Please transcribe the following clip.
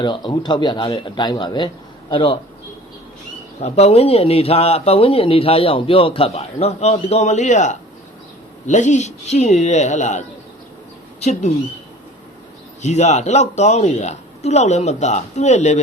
တော့အခုထောက်ပြထားတဲ့အတိုင်းပါပဲ။အဲ့တော့ပတ်ဝန်းကျင်အနေထားရအောင်ပြောခက်ပါတယ်နော်။အော်ဒီကောင်မလေးကလက်ရှိရှိနေတဲ့ဟလာချစ်သူရည်းစားဒီလောက်ကောင်းနေတာသူ့လောက်လည်းမသာသူ့ရဲ့ level။